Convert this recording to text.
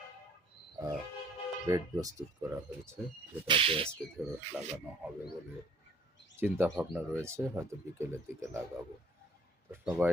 Bed প্রস্তুত করা হয়েছে, যেটাতে আজকে ঢেঁড়স লাগানো হবে বলে চিন্তা ভাবনা রয়েছে। হয়তো বিকেলের দিকে লাগাবো। তো সবাই।